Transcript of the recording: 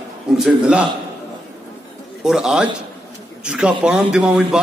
ان سے ملا۔ اور آج ژٕ چھُکھا پام دِوان وۄنۍ؟